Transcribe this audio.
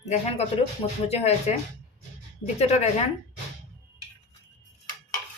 দেখেন কতটুকু মুচমুচে হয়েছে, ভিতরটা দেখেন।